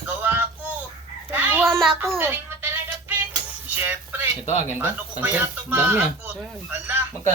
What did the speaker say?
Gawa ko. Tubuhan ako. Galing mo talaga, Pips. Siyempre. Ito, akin to. Paano ko kaya Pansit. ito Ang dami ah. maabot? Hala. Magkano?